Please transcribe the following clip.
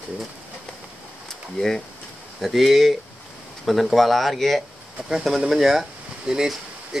Iya. Jadi mantan kewalahan nggih. Oke teman-teman ya. Ini.